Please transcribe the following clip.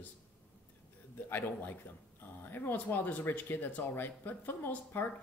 I don't like them. Every once in a while there's a rich kid, that's all right. But for the most part,